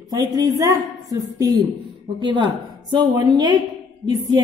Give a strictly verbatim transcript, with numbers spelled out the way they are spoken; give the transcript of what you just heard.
Five three are fifteen. ஓகேவா? So one eight is.